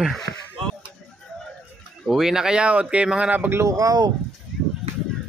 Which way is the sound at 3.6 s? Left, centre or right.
Right.